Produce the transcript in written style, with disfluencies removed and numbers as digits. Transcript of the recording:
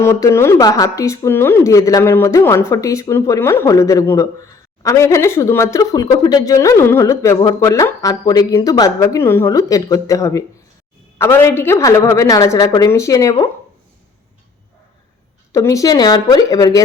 মতো নুন বা হাফ টিস্পুন নুন দিয়ে দিলাম। এর মধ্যে 1/4 স্পুন পরিমাণ হলুদের গুঁড়ো। আমি এখানে শুধুমাত্র ফুলকপিটার জন্য নুন হলুদ ব্যবহার করলাম, আর পরে কিন্তু বাদবাকি নুন হলুদ এড করতে হবে। আবার এটিকে ভালোভাবে নাড়াচাড়া করে মিশিয়ে নেব। তো মিশিয়ে নেওয়ার পর এবার গ্যাস